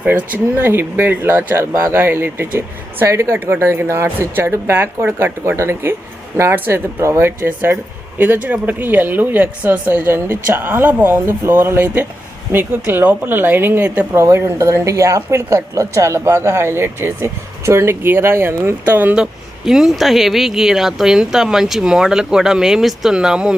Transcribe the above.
Friends, చిన్న hip బెల్ట్లా చాలా బాగా హైలైట్ ఇచ్చి సైడ్ కట్టుకోవడానికి నాట్స్ ఇచ్చాడు. బ్యాక్ కూడా కట్టుకోవడానికి నాట్స్ అయితే ప్రొవైడ్ చేశాడు. ఇది వచ్చేటప్పటికి L XL size అండి. చాలా బాగుంది. ఫ్లోరల్ అయితే మీకు లోపల లైనింగ్ అయితే ప్రొవైడ్ ఉంటుంది. అంటే యాపిల్ కట్లో చాలా బాగా హైలైట్ చేసి చూడండి, గీరా ఎంత ఉందో. ఇంత హెవీ గీరాతో ఇంత మంచి మోడల్ కూడా మేమిస్తున్నాము.